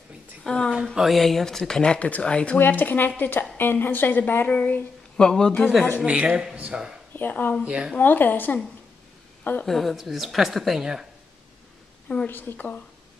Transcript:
Oh yeah, you have to connect it to iTunes. We have to connect it to, and it has a battery. Well, we'll do this later. So. Yeah. Yeah. Well, look at this. And just press the thing, yeah. Emergency call.